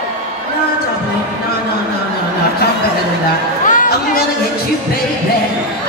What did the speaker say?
No, Dublin, no, no, no, no, no, come better than that. I'm gonna get you, baby.